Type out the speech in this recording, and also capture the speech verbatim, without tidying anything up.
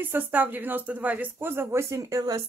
Состав девяносто два вискоза, восемь эластана.